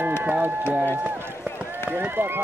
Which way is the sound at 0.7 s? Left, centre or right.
Right.